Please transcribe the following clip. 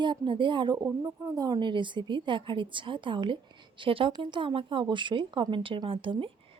আপনাদের আরও অন্য কোনো ধরনের রেসিপি দেখার ইচ্ছা হয় তাহলে সেটাও কিন্তু আমাকে অবশ্যই কমেন্টের মাধ্যমে।